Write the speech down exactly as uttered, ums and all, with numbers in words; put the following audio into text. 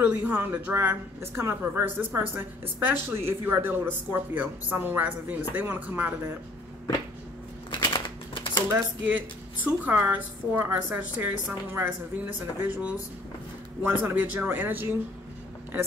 Really hung to dry. It's coming up reverse. This person, especially if you are dealing with a Scorpio, Sun, Moon, Rising, Venus, they want to come out of that. So let's get two cards for our Sagittarius, Sun, Moon, Rising, Venus individuals. One is going to be a general energy, and the